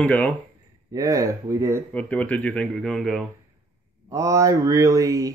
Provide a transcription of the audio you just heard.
Girl. Yeah, we did. What did you think of Gone Girl? I really